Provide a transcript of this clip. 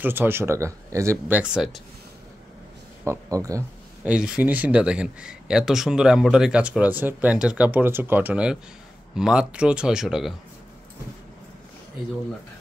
600 টাকা। এই যে ব্যাক সাইড, ওকে, এই ফিনিশিংটা দেখেন, এত সুন্দর এমব্রয়ডারি কাজ করা আছে। প্যান্টের কাপড় হচ্ছে কটনের, মাত্র 600 টাকা। এই যে ওড়নাটা।